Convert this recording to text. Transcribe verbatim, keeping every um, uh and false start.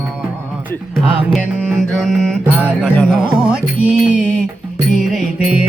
என்றுன் அருள் நோக்கி இறை.